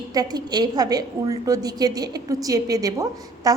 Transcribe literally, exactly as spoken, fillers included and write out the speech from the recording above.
এটা ঠিক এইভাবে উল্টো দিকে দিয়ে একটু চেপে দেব।